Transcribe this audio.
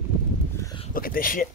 Look at this shit.